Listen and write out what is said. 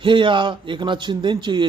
हे या एकनाथ शिंदेचे.